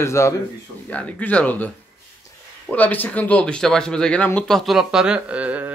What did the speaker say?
Abim. Yani güzel oldu. Burada bir sıkıntı oldu işte başımıza gelen mutfak dolapları.